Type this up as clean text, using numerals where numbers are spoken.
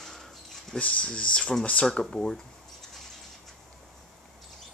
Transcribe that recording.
This is from the circuit board.